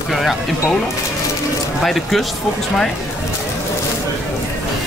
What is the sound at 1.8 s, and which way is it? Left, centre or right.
Speech, centre.